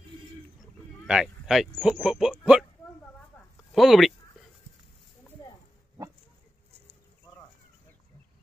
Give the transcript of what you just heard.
Hi hi, போ போ போ போ போங்க அப்படி.